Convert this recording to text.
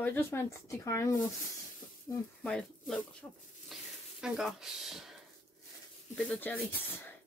I just went to Carmel's, my local shop, and got a bit of jellies.